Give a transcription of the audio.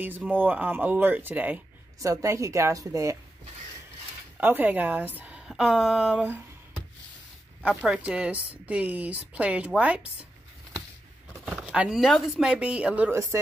He's more alert today. So thank you guys for that. Okay, guys. I purchased these Pledge wipes. I know this may be a little excessive.